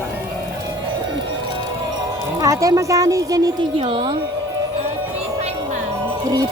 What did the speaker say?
Ate, magkano yung ganito nyo? 3.5, ma'am. 3.